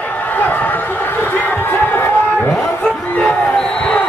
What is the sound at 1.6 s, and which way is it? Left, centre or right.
Crowd, left.